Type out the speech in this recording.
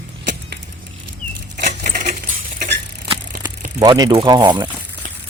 บอสนี่ดูข้าวหอมเนี่ย